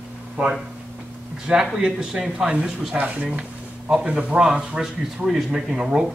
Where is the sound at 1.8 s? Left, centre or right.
Centre.